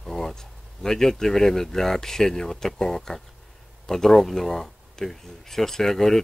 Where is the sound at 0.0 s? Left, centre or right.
Centre.